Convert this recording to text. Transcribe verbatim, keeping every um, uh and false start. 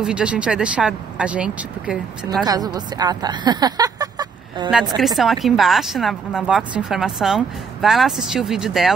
O vídeo a gente vai deixar a gente, porque você tá No caso junto. Você. Ah, tá. Na descrição aqui embaixo, na, na box de informação. Vai lá assistir o vídeo dela.